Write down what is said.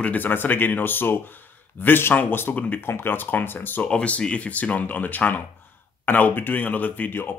It is. And I said again, you know, so this channel was still going to be pumping out content. So obviously, if you've seen on the channel, and I will be doing another video.